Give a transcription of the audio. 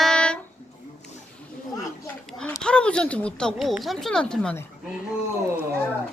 할아버지한테 못하고 삼촌한테만 해. 공부.